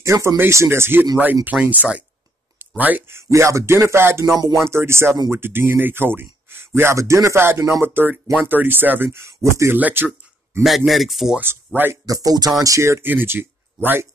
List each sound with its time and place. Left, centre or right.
0.0 s speech: right; by 2.0 s centre
2.6 s a sound: right
3.1 s speech: right
9.8 s speech: centre
10.5 s speech: right
10.9 s speech: centre
11.4 s speech: right
12.1 s speech: right
13.0 s speech: right